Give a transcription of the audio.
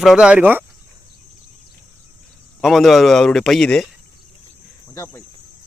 Hour தான் ஆயிருக்கும். மாமா வந்து அவருடைய பை இது. பை.